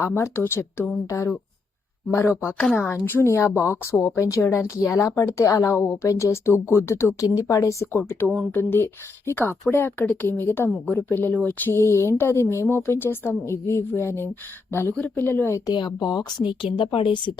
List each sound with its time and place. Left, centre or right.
0.1 s speech: left
2.1 s speech: left
2.7 s speech: left
3.0 s a woman's voice: left
8.5 s speech: left
11.9 s a woman's voice: left
15.7 s a woman's voice: left